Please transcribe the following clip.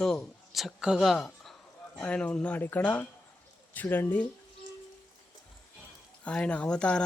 చక్కగా ఆయన ఉన్నాడు ఇక్కడ చూడండి. ఆయన అవతార.